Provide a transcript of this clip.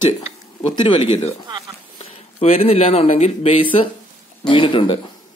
ഒത്തിരി വലിക്കരുത്. വരുന്നില്ല എന്നുണ്ടെങ്കിൽ ബേസ് വീണിട്ടുണ്ട്.